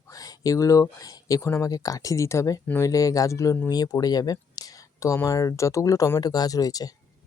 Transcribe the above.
এগুলো এখন আমাকে কাঠি দিতে হবে, নইলে গাছগুলো নুয়ে পড়ে যাবে। তো আমার যতগুলো টমেটো গাছ রয়েছে।